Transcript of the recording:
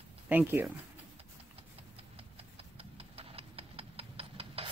Thank you.